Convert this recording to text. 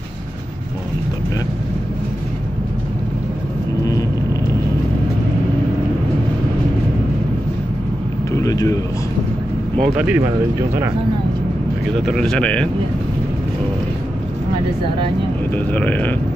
Mantap ya. Tous les jours. Mall tadi di mana? Di ujung sana? Sana ujung. Kita turun di sana ya. Iya. Oh. Yang ada Zaranya. Ada Zara ya.